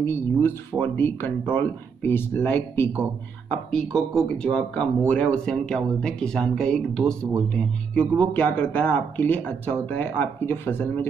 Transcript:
Be used for the control pest like peacock. अब peacock को जो आपका मोर है उसे हम क्या बोलते हैं, किसान का एक दोस्त बोलते हैं, क्योंकि वो क्या करता है, आपके लिए अच्छा होता है, आपकी जो फसल में जो।